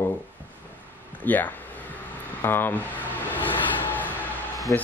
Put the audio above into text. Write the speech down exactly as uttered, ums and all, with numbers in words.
Yeah. Um, this.